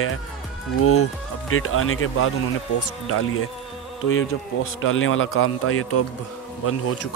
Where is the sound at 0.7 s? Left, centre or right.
Left.